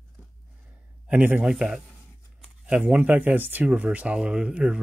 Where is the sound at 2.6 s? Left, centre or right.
Right.